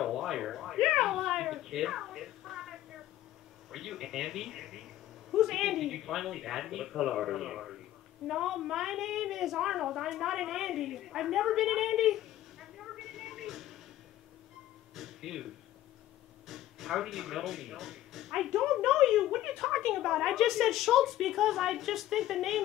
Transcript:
A liar. You're a liar. Kid. Are you Andy? Who's Andy? Did you finally add me? What color are you? No, my name is Arnold. I'm not an Andy. I've never been an Andy. Dude. How do you know me? I don't know you. What are you talking about? I just said Schultz because I just think the name